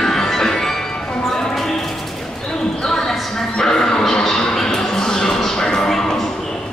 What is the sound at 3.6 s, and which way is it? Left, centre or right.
Music, centre.